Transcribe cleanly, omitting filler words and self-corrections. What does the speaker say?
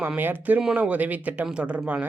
அம்மையார் திருமண உதவி திட்டம் தொடர்பான.